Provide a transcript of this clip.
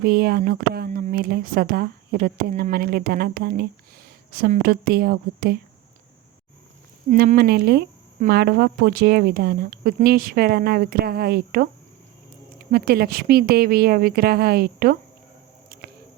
ದೇವಿಯ ಅನುಗ್ರಹ ನಮ್ಮ ಮೇಲೆ ಸದಾ ಇರುತ್ತೆ. ನಮ್ಮ ಮನೇಲಿ ಧನ ಧಾನ್ಯ ಸಮೃದ್ಧಿಯಾಗುತ್ತೆ. ನಮ್ಮ ಮನೆಯಲ್ಲಿ ಮಾಡುವ ಪೂಜೆಯ ವಿಧಾನ: ವಿಘ್ನೇಶ್ವರನ ವಿಗ್ರಹ ಇಟ್ಟು ಮತ್ತು ಲಕ್ಷ್ಮೀ ದೇವಿಯ ವಿಗ್ರಹ ಇಟ್ಟು.